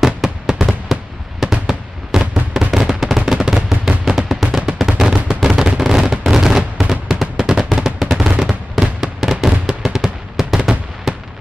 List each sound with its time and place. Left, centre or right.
0.0 s fireworks: centre
2.7 s fireworks: centre
4.3 s a sound: centre
8.0 s fireworks: centre